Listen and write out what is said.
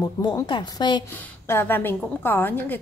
Một muỗng cà phê. Và mình cũng có những cái.